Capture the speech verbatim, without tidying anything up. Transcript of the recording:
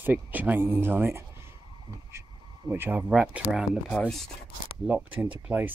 Thick chains on it, which, which I've wrapped around the post, locked into place.